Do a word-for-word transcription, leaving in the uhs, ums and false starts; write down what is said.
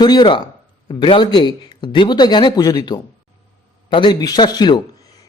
মিশরীয়রা বিড়ালকে দেবতা জ্ঞানে পুজো দিত। তাদের বিশ্বাস ছিল।